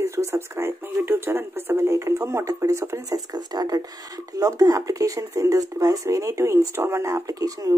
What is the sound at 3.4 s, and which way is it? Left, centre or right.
Speech, right.